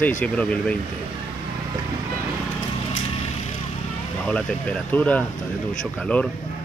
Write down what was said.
De diciembre de 2020. Bajo la temperatura, está haciendo mucho calor.